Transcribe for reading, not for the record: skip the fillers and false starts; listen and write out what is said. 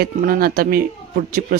म्हणून आता मी पुढची.